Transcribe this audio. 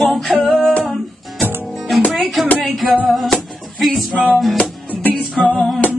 Won't come, and we can make a feast from these crumbs.